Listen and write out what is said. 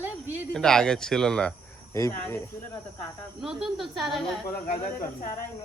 বিয়ে দিতে এটা আগে ছিল না এই। নতুন তো চারা গাছ।